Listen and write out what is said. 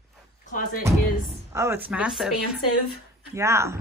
Closet is Oh, it's massive. Expansive. Yeah.